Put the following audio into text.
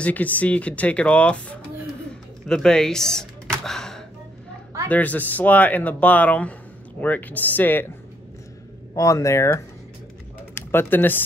As you can see, you can take it off the base. There's a slot in the bottom where it can sit on there. But the